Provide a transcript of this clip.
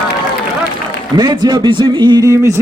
Medya bizim iyiliğimizi